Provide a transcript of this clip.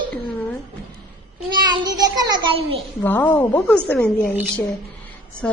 મહેંદી દેખો લગાઈ મેં. વાવ, બહુ મસ્ત મહેંદી આવી છે.